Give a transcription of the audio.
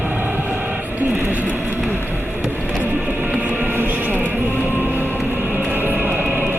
Стінка ж велика. Тобі.